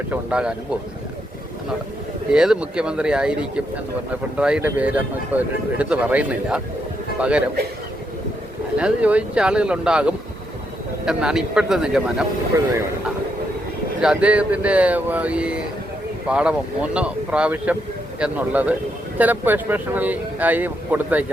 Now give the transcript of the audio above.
പക്ഷെ ഉണ്ടാകാനും പോകുന്നില്ല എന്നുള്ളത്. ഏത് മുഖ്യമന്ത്രി ആയിരിക്കും എന്ന് പറഞ്ഞാൽ പിണറായിയുടെ പേരൊന്നും ഇപ്പോൾ എടുത്ത് പറയുന്നില്ല. പകരം അതിനകത്ത് യോജിച്ച ആളുകളുണ്ടാകും എന്നാണ് ഇപ്പോഴത്തെ നിഗമനം. ഇപ്പോഴത്തെ നിഗമനം. പക്ഷെ അദ്ദേഹത്തിന്റെ ഈ പാടവം 3 പ്രാവശ്യം എന്നുള്ളത് ചിലപ്പോൾ എക്സ്പെഷണൽ ആയി കൊടുത്തേക്കാം.